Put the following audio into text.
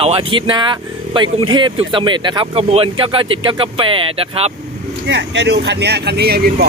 าร์อาทิตย์นะฮะไปกรุงเทพจุกเสม็ดนะครับขบวน 997 998 นะครับ เนี่ยแกดูคันนี้ยังยืนบอก